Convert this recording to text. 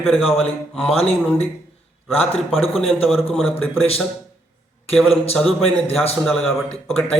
Prepare కావాలి. Morning నుండి రాత్రి పడుకునేంత వరకు మన ప్రిపరేషన్ కేవలం చదువుపైన ధ్యాస ఉండాలి. కాబట్టి ఒక టైం.